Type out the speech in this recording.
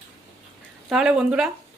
তাহলে বন্ধুরা।